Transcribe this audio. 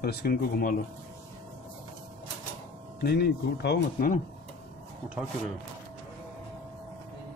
और स्क्रीन को घुमा लो। नहीं नहीं, उठाओ मत ना, उठा क्यों रहे हो?